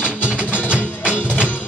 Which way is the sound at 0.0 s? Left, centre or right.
Right.